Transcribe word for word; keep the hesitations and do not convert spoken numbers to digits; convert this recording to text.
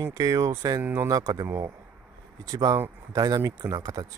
京葉線の中でも一番ダイナミックな形。